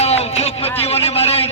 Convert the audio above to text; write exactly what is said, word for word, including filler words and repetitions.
ઉદ્યોગપતિઓને મારે.